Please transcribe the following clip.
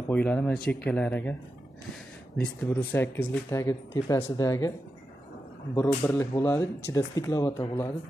Qo'yiladi mana chekkalariga. Listi 1.8lik, tagi tepasidagi 1.1lik bo'ladi, ichida стекловата bo'ladi.